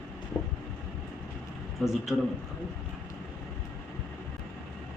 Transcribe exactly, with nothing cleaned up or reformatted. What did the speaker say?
ఇట్లా చుట్టడం.